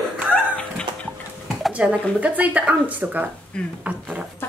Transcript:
じゃあなんかムカついたアンチとかあったら。